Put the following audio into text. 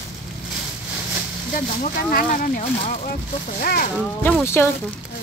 Dân tổng có cái nán nó nẻo mỏ có khởi á. Nó một sơ.